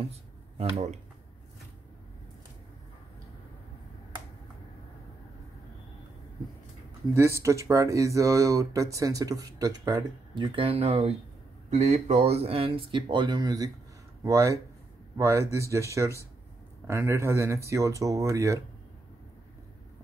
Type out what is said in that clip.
And all. This touchpad is a touch sensitive touchpad. You can play, pause and skip all your music via these gestures, and it has NFC also over here.